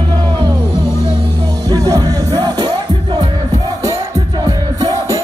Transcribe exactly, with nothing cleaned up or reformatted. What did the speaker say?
Get your hands up, get your hands up, get your hands up.